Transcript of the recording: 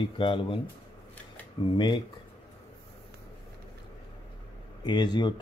Kelvin. Make azeotropic.